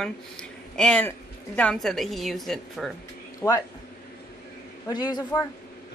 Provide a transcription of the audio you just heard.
And Dom said that he used it for what? What did you use it for?